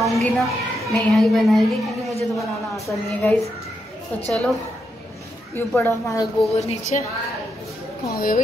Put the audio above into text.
आऊँगी ना, मैं यहाँ ही बनाएगी क्योंकि मुझे तो बनाना आता नहीं है गाइस। तो चलो यूँ पड़ा हमारा गोबर नीचे। कहाँ गया?